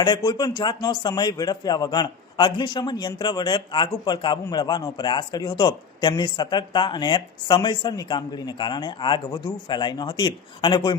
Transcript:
કોઈપણ જાતનો સમય વેડફ્યા વગર અગ્નિશમન યંત્ર વડે આગ ઉપર કાબુ મેળવવાનો પ્રયાસ કર્યો હતો. તેમની સતર્કતા અને સમયસરની કામગીરીને કારણે આગ વધુ ફેલાઈ ન હતી અને કોઈ